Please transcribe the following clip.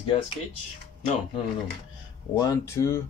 Gas gauge. No. 1, 2.